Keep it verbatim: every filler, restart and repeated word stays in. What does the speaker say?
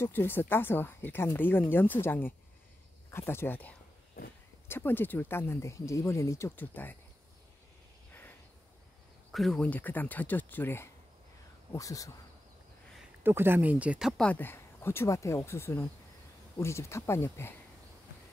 이쪽 줄에서 따서 이렇게 하는데 이건 염수장에 갖다 줘야 돼요. 첫 번째 줄 땄는데 이제 이번에는 이쪽 줄 따야 돼. 그리고 이제 그 다음 저쪽 줄에 옥수수. 또 그 다음에 이제 텃밭, 고추밭에 옥수수는 우리 집 텃밭 옆에.